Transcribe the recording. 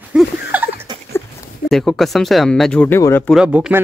देखो कसम से मैं झूठ नहीं बोल रहा, पूरा बुक मैंने।